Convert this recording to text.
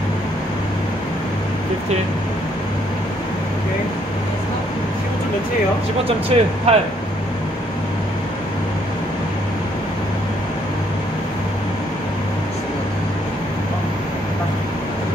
15. 오케이. 15점 몇이에요? 15.7, 8.